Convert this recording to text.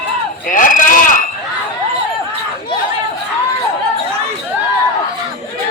కేక!